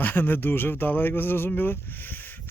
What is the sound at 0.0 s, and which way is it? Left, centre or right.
Speech, left.